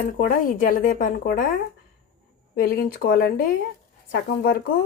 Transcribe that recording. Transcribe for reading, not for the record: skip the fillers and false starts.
కూడా ఈ జలదీపాన్ని కూడా వెలిగించుకోవాలండి. సగం వరకు.